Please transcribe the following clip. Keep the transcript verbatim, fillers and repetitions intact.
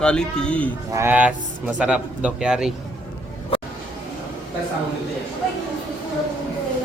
Quality. Yes, masarap, Doc Yari.